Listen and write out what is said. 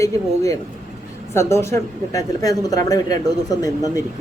പോവുകയാണ്. സന്തോഷം കിട്ടാൻ ചിലപ്പോൾ ഞാൻ സുമിത്രാമ്മയുടെ വീട്ടിൽ 2-3 ദിവസം നിന്നെന്നിരിക്കും.